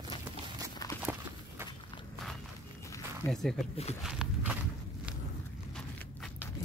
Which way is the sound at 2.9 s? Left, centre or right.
Centre.